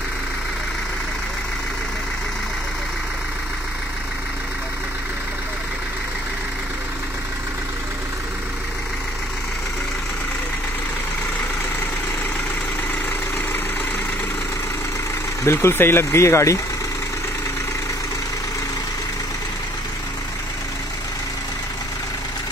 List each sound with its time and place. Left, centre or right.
15.4 s speech: left